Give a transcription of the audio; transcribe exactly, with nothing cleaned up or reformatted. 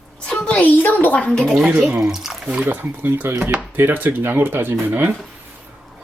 삼분의 이 정도가 담길 때까지. 오이를 어, 오이가 삼 분, 그러니까 여기 대략적인 양으로 따지면은.